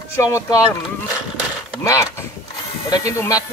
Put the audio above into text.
চমৎকার ম্যাক, এটা কিন্তু ম্যাক।